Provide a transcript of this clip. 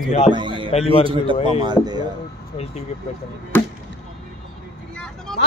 पहली बार में टप्पा मार दे यार। एलटीवी के प्रेशर में।